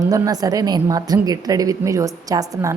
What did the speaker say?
ఉన్నా సరే నేను మాత్రం get ready with me చేస్తున్నాను.